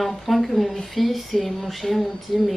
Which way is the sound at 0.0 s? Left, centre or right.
Centre.